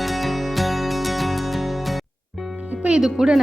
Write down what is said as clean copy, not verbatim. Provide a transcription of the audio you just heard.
இப்போ இது கூட